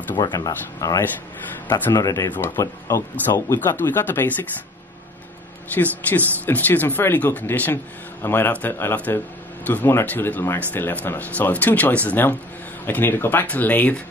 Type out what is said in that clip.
To work on that, all right? That's another day's work. But oh, so we've got the basics. She's in fairly good condition. I'll have to, there's one or two little marks still left on it. So I have two choices now. I can either go back to the lathe.